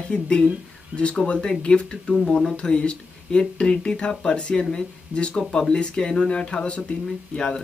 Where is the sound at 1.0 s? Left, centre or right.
Left.